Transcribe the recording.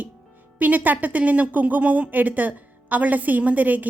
പിന്നെ തട്ടത്തിൽ നിന്നും കുങ്കുമവും എടുത്ത് അവളുടെ സീമന്തരേഖ.